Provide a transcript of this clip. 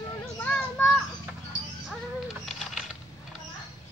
Mama.